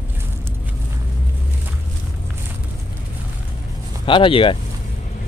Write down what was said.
Hết hết gì rồi.